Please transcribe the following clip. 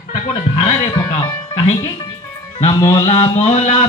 ତାକୁ ଗୋଟେ ଧାରାରେ ପକାଅ। କାହିଁକି ନା ମଲା ମଲା।